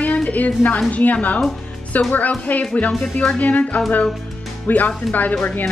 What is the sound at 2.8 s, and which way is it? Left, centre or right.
Speech, left.